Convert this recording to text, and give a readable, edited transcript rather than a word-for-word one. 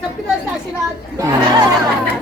सबके तरफ से आशीर्वाद।